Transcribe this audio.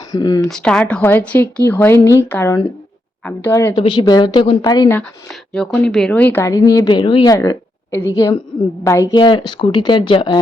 Start হয়েছে কি হয়নি, কারণ আমি তো আর এত বেশি বেরোতে এখন পারি না। যখনই বেরোই গাড়ি নিয়ে বেরোই, আর এদিকে বাইকে আর স্কুটিতে আর।